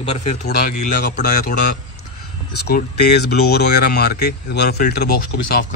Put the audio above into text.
एक बार फिर थोड़ा गीला कपड़ा या थोड़ा इसको तेज़ ब्लोअर वगैरह मार के एक बार फिल्टर बॉक्स को भी साफ कर।